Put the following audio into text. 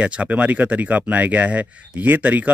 या छापेमारी का तरीका अपनाया गया है, ये तरीका।